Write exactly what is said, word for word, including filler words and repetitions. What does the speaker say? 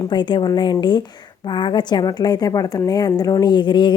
అయితే ఉన్నాయండి. బాగా చెమటలు అయితే పడుతున్నాయి. అందులోని ఎగిరి.